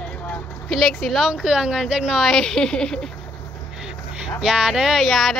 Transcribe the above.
พี่เล็กสิลองเครื่องกันจักหน่อย อย่าเด้ออย่าเด้